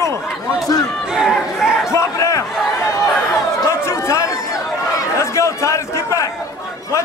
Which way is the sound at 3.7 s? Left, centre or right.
Left.